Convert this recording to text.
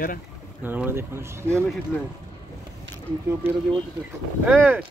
نه، ما دې پنش. نه نشیت لے. ایتیوپیا دی وته. اے.